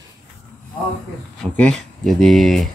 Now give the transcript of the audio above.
Oke, jadi.